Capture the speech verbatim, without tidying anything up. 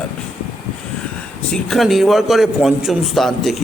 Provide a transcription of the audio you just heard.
শিক্ষা নির্ভর করে পঞ্চম স্থান থেকে।